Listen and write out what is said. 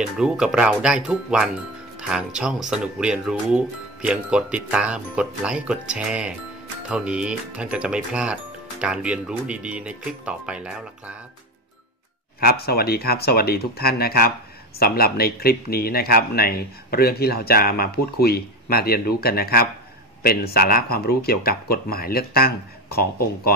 ยนรู้กับเราได้ทุกวันทางช่องสนุกเรียนรู้ เพียงกดติดตามกดไลค์กดแชร์ เท่านี้ท่านก็จะไม่พลาดการเรียนรู้ดีๆในคลิปต่อไปแล้วล่ะครับ ครับสวัสดีครับสวัสดีทุกท่านนะครับสำหรับในคลิปนี้นะครับในเรื่องที่เราจะมาพูดคุยมาเรียนรู้กันนะครับเป็นสาระความรู้เกี่ยวกับกฎหมายเลือกตั้งขององค์กร